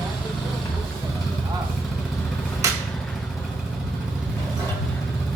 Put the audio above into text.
(no speech)